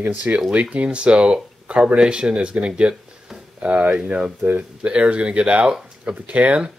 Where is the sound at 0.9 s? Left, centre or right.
Right.